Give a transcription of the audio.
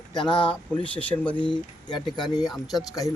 त्यांना पोलीस स्टेशनमध्ये या ठिकाणी आमच्याच काही.